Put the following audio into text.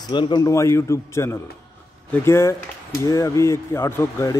Welcome to my YouTube channel. देखिए ये अभी एक 800 गाड़ी।